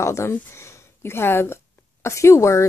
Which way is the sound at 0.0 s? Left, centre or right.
Left.